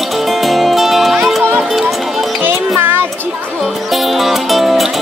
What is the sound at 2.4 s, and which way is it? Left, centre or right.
Music, right.